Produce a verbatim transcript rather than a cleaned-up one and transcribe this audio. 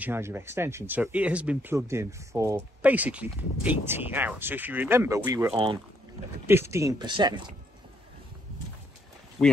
Charge of extension. So it has been plugged in for basically eighteen hours. So if you remember, we were on fifteen percent. We